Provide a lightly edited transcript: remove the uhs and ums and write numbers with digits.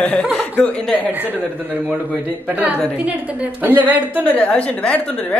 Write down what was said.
എന്റെ ഹെഡ്സെറ്റ് ഒന്ന് എടുത്തിട്ടുണ്ട് മുകളിൽ പോയിട്ട് പെട്ടെന്ന് എടുത്തോണ്ട്. പിന്നെ എടുത്തിട്ടുണ്ട്. ഇല്ല, വേ എടുത്തോണ്ട് വരാം. ആവശ്യമുണ്ട്, വേ എടുത്തോണ്ട് വരാം.